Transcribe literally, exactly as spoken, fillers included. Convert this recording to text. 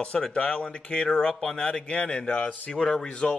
I'll set a dial indicator up on that again and uh, see what our result.